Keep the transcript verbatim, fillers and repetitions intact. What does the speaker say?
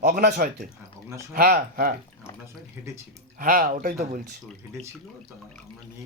অগ্নাশয়তে। হ্যাঁ, অগ্নাশয়। হ্যাঁ হ্যাঁ অগ্নাশয়ের হেডে ছিল। হ্যাঁ, ওটাই তো বলছি। তো হেডে ছিল, তা আমরা নিয়ে।